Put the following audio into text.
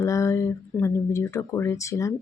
মানে ভিডিওটা করেছিলাম।